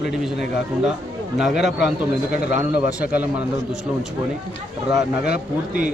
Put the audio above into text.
డివిజనే కాకుండా నగర ప్రాంతంలో, ఎందుకంటే రానున్న వర్షాకాలం మనందరం దృష్టిలో ఉంచుకొని నగర పూర్తి.